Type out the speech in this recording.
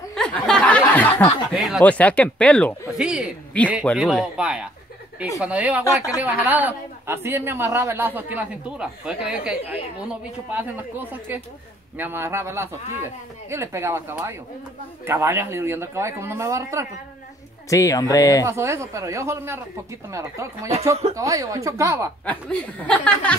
O sea que en pelo. Pues sí. Hijo de lule. Vaya. Y cuando iba igual que le iba jalado, así me amarraba el lazo aquí en la cintura. Pues que unos bichos pasan las cosas que me amarraba el lazo aquí, ¿ves? Y le pegaba al caballo. Caballo salir huyendo al caballo, ¿cómo no me va a arrastrar? Pues? Sí, hombre. Me pasó eso, pero yo solo poquito me arrastró, como ya choco el caballo, chocaba.